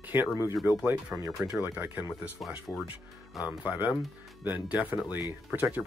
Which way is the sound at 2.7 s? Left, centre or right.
Left.